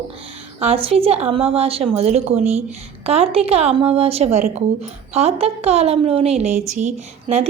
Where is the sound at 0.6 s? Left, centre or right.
Centre.